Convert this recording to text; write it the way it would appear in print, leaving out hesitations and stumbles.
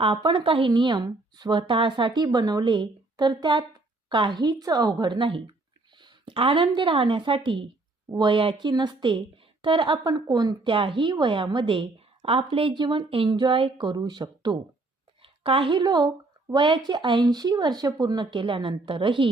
आपण काही नियम स्वतःसाठी बनवले तर त्यात काहीच अवघड नाही. आनंदी राहण्यासाठी वयाची नसते, तर आपण कोणत्याही वयामध्ये आपले जीवन एन्जॉय करू शकतो. काही लोक वयाची 80 वर्ष पूर्ण केल्यानंतरही.